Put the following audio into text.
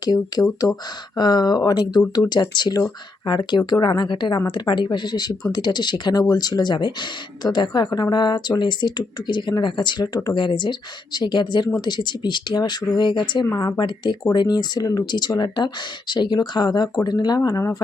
কেউ কেউ তো অনেক দূর দূর যাচ্ছিল, আর কেউ কেউ রানাঘাটের আমাদের বাড়ির পাশে যে শিব মন্দিরটা আছে সেখানেও বলছিল যাবে। তো দেখো এখন আমরা চলে এসেছি টুকটুকি যেখানে রাখা ছিল টোটো গ্যারেজের, সেই গ্যারেজের মধ্যে এসেছি। বৃষ্টি আবার শুরু হয়ে গেছে। মা বাড়িতে করে নিয়ে এসেছিলো লুচি ছোলার ডাল, সেইগুলো খাওয়া দাওয়া করে নিলাম। আর আমরা।